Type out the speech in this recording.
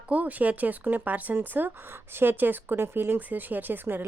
Share చేసుకునే persons, share చేసుకునే feelings, share చేసుకునే.